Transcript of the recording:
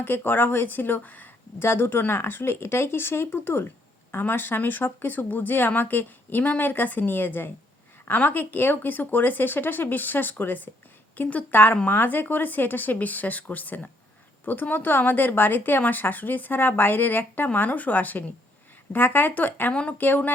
করা হয়েছিল জাদুটোনা, আসলে এটাই কি সেই পুতুল? আমার স্বামী সব কিছু বুঝে আমাকে ইমামের কাছে নিয়ে যায়। আমাকে কেউ কিছু করেছে সেটা সে বিশ্বাস করেছে, কিন্তু তার মা যে করেছে এটা সে বিশ্বাস করছে না। প্রথমত আমাদের বাড়িতে আমার শাশুড়ি ছাড়া বাইরের একটা মানুষও আসেনি। ঢাকায় তো এমন কেউ নাই।